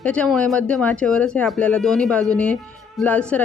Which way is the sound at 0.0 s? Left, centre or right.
Centre.